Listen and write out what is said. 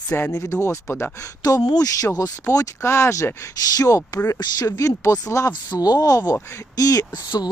Це не від Господа. Тому що Господь каже, що Він послав слово, і слово.